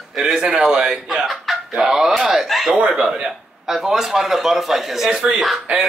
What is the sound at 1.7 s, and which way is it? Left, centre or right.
A man's voice, centre.